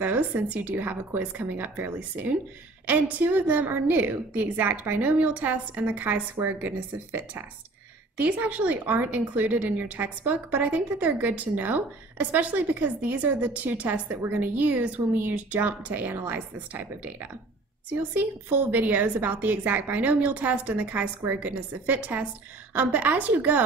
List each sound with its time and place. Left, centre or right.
0.0 s a woman's voice: right